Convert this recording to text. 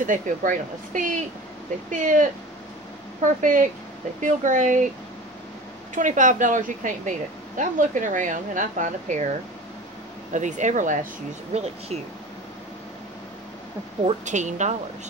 They feel great on his feet. They fit perfect. They feel great. $25, you can't beat it. So I'm looking around and I find a pair of these Everlast shoes, really cute, for $14.